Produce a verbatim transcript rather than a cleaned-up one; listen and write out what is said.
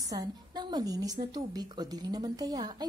Ng malinis na tubig o dili naman kaya ay.